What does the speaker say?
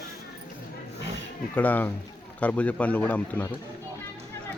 ఇక్కడ కర్బూజా పండ్లు కూడా అమ్ముతున్నారు.